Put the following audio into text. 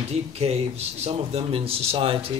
Deep caves, some of them in society.